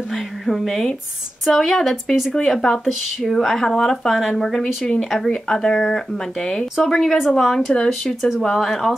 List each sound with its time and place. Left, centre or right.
0.5 s a woman's voice: centre